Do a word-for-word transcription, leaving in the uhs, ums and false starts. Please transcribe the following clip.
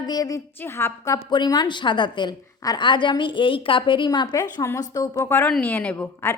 দিয়ে দিচ্ছি half cup পরিমাণ সাদা তেল। আর আজ আমি এই কাপেরই মাপে সমস্ত উপকরণ নিয়ে নেব। আর।